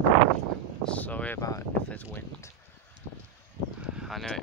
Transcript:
Sorry about if there's wind. I know it.